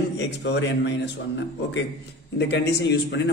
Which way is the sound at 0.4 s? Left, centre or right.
Left.